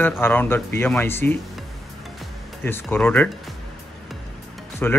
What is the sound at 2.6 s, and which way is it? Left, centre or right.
Speech, centre.